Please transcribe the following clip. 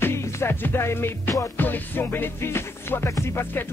Peace à Jedi et mes potes, connexion bénéfice, soit taxi, basket.